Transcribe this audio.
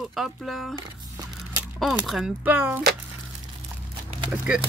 Hop là. On traîne pas. Parce que